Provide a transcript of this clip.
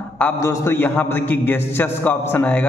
अब दोस्तों यहाँ पर देखिए गेस्चर्स का ऑप्शन आएगा।